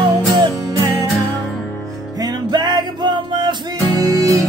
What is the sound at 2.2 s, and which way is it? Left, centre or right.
Music, right.